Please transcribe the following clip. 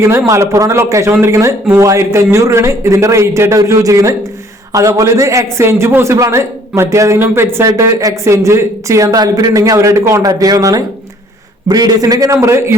മലപ്പുറമാണ് location വന്നിരിക്കുന്നത്. 3500 രൂപയാണ് ഇതിന്റെ റേറ്റ് ആയിട്ട് അവർ ചോദിച്ചിരിക്കുന്നത്. അതേപോലെ ഇത് എക്സ്ചേഞ്ച് പോസിബിൾ ആണ്. മറ്റേതെങ്കിലും പെറ്റ്സ് ആയിട്ട് എക്സ്ചേഞ്ച് ചെയ്യാൻ താല്പര്യം ഉണ്ടെങ്കിൽ അവരായിട്ട് കോൺടാക്ട് ചെയ്യാവുന്നതാണ്. ബ്രീഡേഴ്സിന്റെ ഒക്കെ നമ്പർ.